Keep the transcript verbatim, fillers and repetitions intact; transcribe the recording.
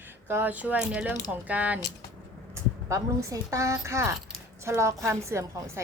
ก็ช่วยในเรื่องของการ บำรุงสายตาค่ะ ชะลอความเสื่อมของสาย